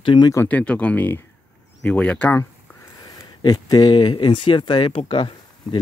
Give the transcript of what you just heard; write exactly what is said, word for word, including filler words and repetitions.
Estoy muy contento con mi, mi guayacán. Este, en cierta época del